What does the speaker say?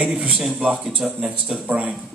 80% blockage up next to the brain.